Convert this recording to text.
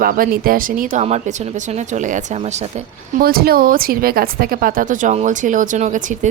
বাবা নিতে আসেনি, তো আমার পেছনে পেছনে চলে গেছে আমার সাথে। বলছিল ও ছিঁড়বে গাছ থেকে পাতা, তো জঙ্গল ছিল, ওর জন্য ওকে ছিঁড়তে।